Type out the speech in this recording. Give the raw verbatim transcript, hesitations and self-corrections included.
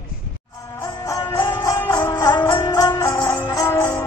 (no speech)